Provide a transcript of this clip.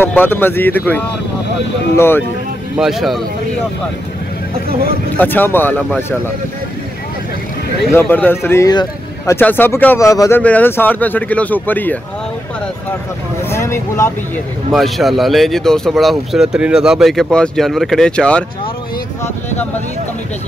मोहब्बत मजीद कोई। लो जी, माशाल्लाह, अच्छा माल है माशाल्लाह, ज़बरदस्त तरीन। अच्छा, सबका वजन मेरे ख्याल से 60-65 किलो से ऊपर ही है। ऊपर है 60-60। गुलाबी है। माशाल्लाह। ले जी दोस्तों, बड़ा खूबसूरत तरीन रज़ा भाई के पास जानवर खड़े हैं चार। चारों एक साथ लेगा, मजीद कमी पेशी।